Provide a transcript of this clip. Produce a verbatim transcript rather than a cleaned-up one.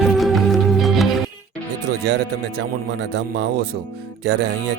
મિત્રો, જ્યારે તમે ચામુંડમાના ધામમાં આવો છો ત્યારે અહીંયા.